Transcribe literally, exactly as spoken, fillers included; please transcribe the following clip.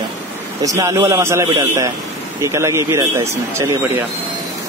इसमें आलू वाला मसाला भी डलता है, एक अलग ये भी रहता है इसमें। चलिए बढ़िया।